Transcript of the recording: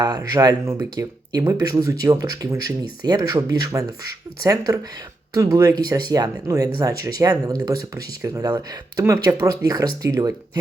Жаль нубиків. І ми пішли з утілом трошки в інше місце. Я прийшов більш-менш в центр. Тут були якісь росіяни. Ну, я не знаю, чи росіяни, вони просто по-російськи розмовляли. Тому я почав просто їх розстрілювати.